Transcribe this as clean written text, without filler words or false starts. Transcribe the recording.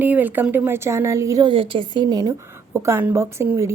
Welcome to my channel. ఈరోజు వచ్చేసి నేను ఒక అన్బాక్సింగ్ వీడియో.